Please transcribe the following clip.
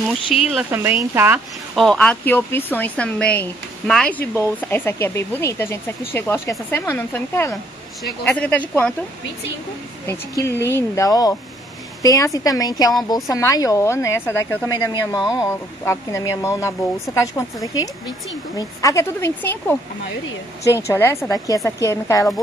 Mochila também, tá? Ó, aqui opções também, mais de bolsa. Essa aqui é bem bonita, gente. Essa aqui chegou, acho que essa semana, não foi, Micaela? Chegou. Essa aqui tá de quanto? 25. Gente, que linda, ó. Tem assim também, que é uma bolsa maior, né? Essa daqui eu também da minha mão, ó. Aqui na minha mão, na bolsa. Tá de quanto essa daqui? 25. 20. Aqui é tudo 25? A maioria. Gente, olha essa daqui. Essa aqui é Micaela.